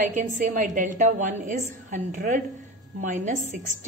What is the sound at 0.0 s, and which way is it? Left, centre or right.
A woman's voice, right.